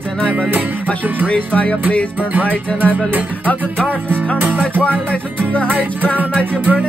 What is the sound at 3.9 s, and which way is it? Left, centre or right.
Music, right.